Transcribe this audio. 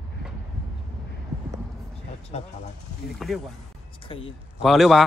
车开了，给六关，可以。关个六吧。